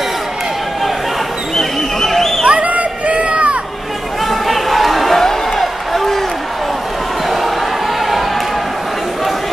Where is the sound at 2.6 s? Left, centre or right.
Right.